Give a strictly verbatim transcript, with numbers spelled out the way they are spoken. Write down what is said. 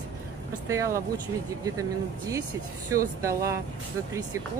Простояла в очереди где-то минут десять, все сдала за три секунды.